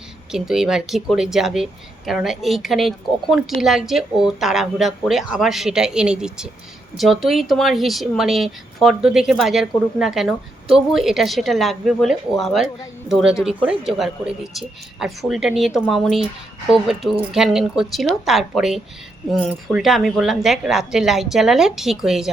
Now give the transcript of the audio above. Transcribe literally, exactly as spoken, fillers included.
কিন্তু এবার কি করে যাবে, কেননা এইখানে কখন কি লাগছে ও তাড়াহুড়া করে আবার সেটা এনে দিচ্ছে। যতই তোমার হিস মানে ফর্দ দেখে বাজার করুক না কেন, তবু এটা সেটা লাগবে বলে ও আবার দৌড়াদৌড়ি করে জোগাড় করে দিচ্ছে। আর ফুলটা নিয়ে তো মামুনি খুব একটু ঘ্যান ঘ্যান করছিলো। তারপরে ফুলটা আমি বললাম দেখ রাত্রে লাইট জ্বালালে ঠিক হয়ে যাবে।